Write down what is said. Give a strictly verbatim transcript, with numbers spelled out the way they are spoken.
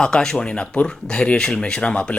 Akashvani Nagpur, Dhairyasheel Meshram आपलं.